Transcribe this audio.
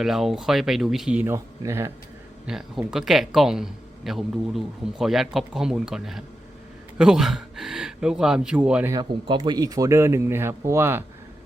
เราค่อยไปดูวิธีเนาะนะฮะ นะฮะผมก็แกะกล่อง เดี๋ยวผมดูผมขออนุญาตก๊อปข้อมูลก่อนนะฮะ เพื่อความชัวร์นะครับ ผมก๊อปไว้อีกโฟลเดอร์หนึ่งนะครับ เพราะว่า